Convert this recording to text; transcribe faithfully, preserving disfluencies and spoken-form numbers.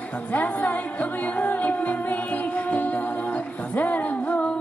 The sight of you leave me weak. That I know.